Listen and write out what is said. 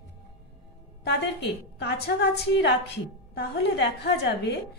তাদেরকে কাছাকাছি রাখি, তাহলে দেখা যাবে।